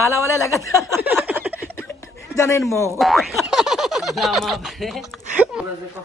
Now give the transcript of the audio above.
वाला वाला लगा था। जाने मो।